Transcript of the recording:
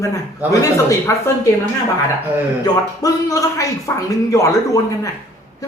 กันนะ แล้ว เหมือนเล่น มันสนุก Street Puzzle เกมละ5 บาทอ่ะ เออ หยอดปึ้งแล้วก็ให้อีกฝั่งหนึ่งหยอดแล้วดวลกันน่ะใช่